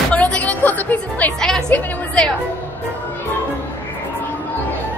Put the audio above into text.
Oh no, they're gonna close the pizza place. I gotta see if anyone's there.